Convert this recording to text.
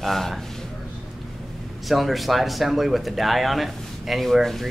Cylinder slide assembly with the die on it, anywhere in 3